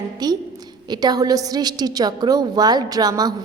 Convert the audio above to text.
এটা হলো সৃষ্টিচক্র, world drama.